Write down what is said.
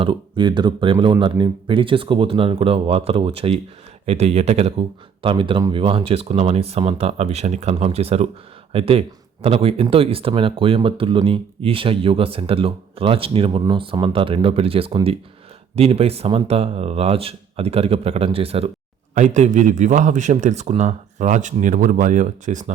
వీరిద్దరూ ప్రేమలో ఉన్నారని, పెళ్లి చేసుకోబోతున్నారని కూడా వార్తలు వచ్చాయి. అయితే ఎట్టకేలకు తామిద్దరం వివాహం చేసుకున్నామని సమంత ఆ విషయాన్ని కన్ఫర్మ్ చేశారు. అయితే తనకు ఎంతో ఇష్టమైన కోయంబత్తూరులోని ఈషా యోగా సెంటర్లో రాజ్ నిడిమోరును సమంత రెండో పెళ్లి చేసుకుంది. దీనిపై సమంత, రాజ్ అధికారిక ప్రకటన చేశారు. అయితే వీరి వివాహ విషయం తెలుసుకున్న రాజ్ నిడిమోరు భార్య చేసిన